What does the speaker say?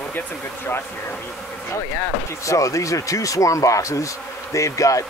We'll get some good shots here. Oh yeah. So these are two swarm boxes. They've got